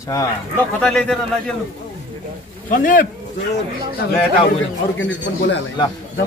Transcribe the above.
ल खता ल्याइदिएर लगाइदिइहाल्नु। सन्दीप ल यता आऊ। अरू क्यान्डिडेट पनि बोलाइहाल। ल।